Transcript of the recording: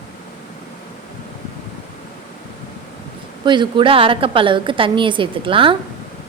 இப்போ இது கூட அரைக்கப் அளவுக்கு தண்ணியை சேர்த்துக்கலாம்.